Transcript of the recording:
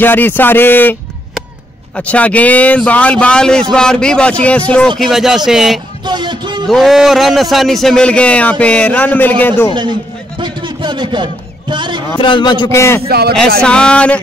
जारी सारे। अच्छा गेंद, बाल बाल इस बार भी बच गए स्लो की वजह से। 2 रन आसानी से मिल गए, यहाँ पे रन मिल गए 2 रन बन चुके हैं। एहसान।